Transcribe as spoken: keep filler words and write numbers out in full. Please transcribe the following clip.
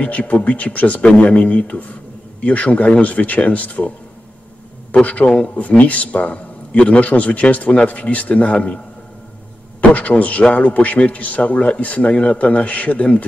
Izraelici pobici przez Beniaminitów i osiągają zwycięstwo. Poszczą w Mispa i odnoszą zwycięstwo nad Filistynami. Poszczą z żalu po śmierci Saula i syna Jonatana siedem dni.